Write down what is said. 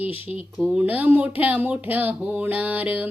शिकून मोठ्या मोठ्या होणार.